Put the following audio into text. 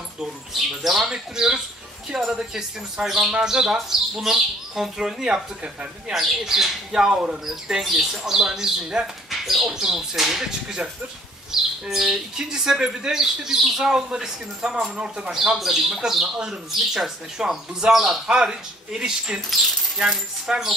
Doğrultusunda devam ettiriyoruz. Ki arada kestiğimiz hayvanlarda da bunun kontrolünü yaptık efendim. Yani etin yağ oranı, dengesi Allah'ın izniyle optimum seviyede çıkacaktır. İkinci sebebi de işte bir bızağı olma riskini tamamen ortadan kaldırabilmek adına ahırımızın içerisinde şu an bızağlar hariç erişkin, yani sperma